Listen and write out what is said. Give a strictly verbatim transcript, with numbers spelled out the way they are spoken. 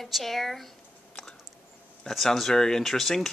Chair. That sounds very interesting.